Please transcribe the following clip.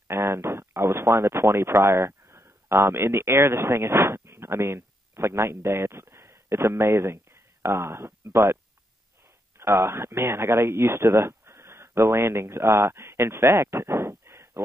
And I was flying the 20 prior. In the air, this thing is, I mean, it's like night and day. It's amazing. But man, I got to get used to the landings. In fact, the